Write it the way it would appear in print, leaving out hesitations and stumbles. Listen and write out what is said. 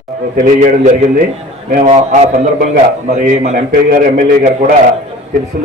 తెలియజేయడం జరిగింది. మేము ఆ సందర్భంగా మరి మన ఎంపీ గారు, ఎమ్మెల్యే గారు కూడా తెలిసిన.